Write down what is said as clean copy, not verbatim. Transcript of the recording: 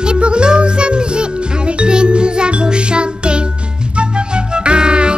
Et pour nous amuser, avec lui nous avons chanté.